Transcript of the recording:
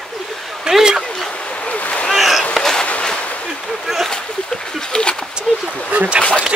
잡아주세요.